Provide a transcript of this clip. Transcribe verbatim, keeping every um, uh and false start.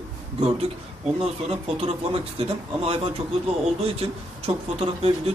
gördük. Ondan sonra fotoğraflamak istedim ama hayvan çok hızlı olduğu için çok fotoğraf ve video